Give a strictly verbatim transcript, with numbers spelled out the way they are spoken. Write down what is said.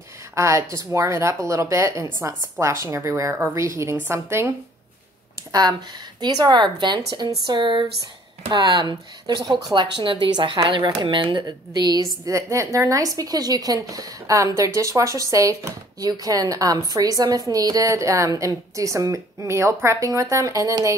Uh, just warm it up a little bit and it's not splashing everywhere or reheating something. Um, these are our vent and serves. Um, there's a whole collection of these. I highly recommend these. They're nice because you can, um, they're dishwasher safe. You can, um, freeze them if needed, um, and do some meal prepping with them. And then they